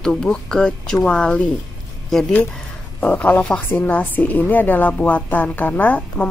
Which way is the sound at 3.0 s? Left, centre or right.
Centre.